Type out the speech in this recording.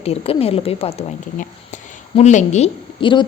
இருக்குது. நேரில் போய் பார்த்து வாங்கிக்கோங்க. முள்ளங்கி 20.